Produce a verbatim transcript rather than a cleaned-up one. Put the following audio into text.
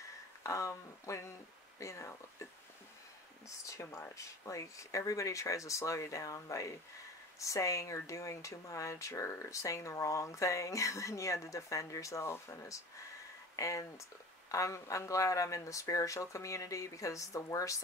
Um, when, you know, it, it's too much. Like, everybody tries to slow you down by saying or doing too much or saying the wrong thing, and then you have to defend yourself, and it's, and I'm, I'm glad I'm in the spiritual community, because the worst